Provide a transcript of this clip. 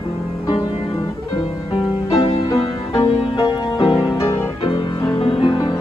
(no speech)